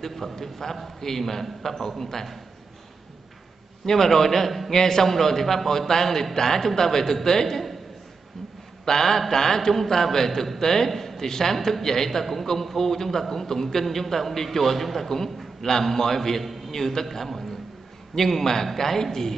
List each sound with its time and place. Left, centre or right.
0.0 s a man's voice: centre
3.8 s a man's voice: centre
4.7 s a man's voice: centre
8.8 s a man's voice: centre